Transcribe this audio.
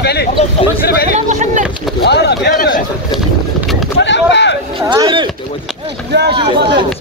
عليك.